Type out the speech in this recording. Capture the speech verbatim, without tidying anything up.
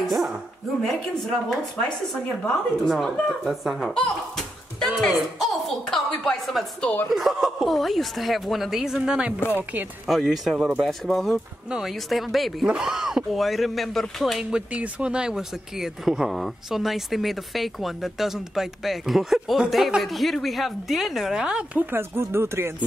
Yeah. You Americans rub old spices on your body to smell No, th- that's not how. Oh, that tastes awful. Can't we buy some at store? No. Oh, I used to have one of these and then I broke it. Oh, you used to have a little basketball hoop? No, I used to have a baby. No. Oh, I remember playing with these when I was a kid. Huh. So nice they made a fake one that doesn't bite back. What? Oh, David, here we have dinner, huh? Poop has good nutrients.